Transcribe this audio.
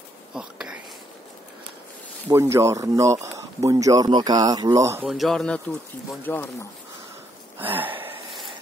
Ok. Buongiorno, buongiorno Carlo. Buongiorno a tutti, buongiorno.